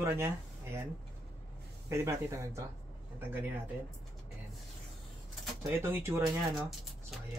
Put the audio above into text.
Itsura niya, ayan. Pwede ba natin tanggalin to? Ayan, tanggalin natin. Ayan. So, itong itsura niya, no? So, ayan.